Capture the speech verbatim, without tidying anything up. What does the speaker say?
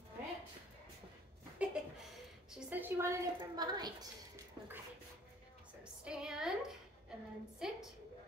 All right. She said she wanted it from behind. Okay, so stand and then sit.